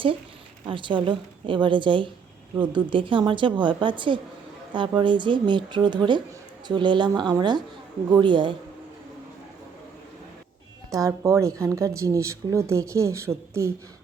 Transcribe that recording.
আর চলো এবারে যাই, রোদ্দুর দেখে আমার যা ভয় পাচ্ছে। তারপরে এই যে মেট্রো ধরে চলে এলাম আমরা গড়িয়ায়। তারপর এখানকার জিনিসগুলো দেখে সত্যি।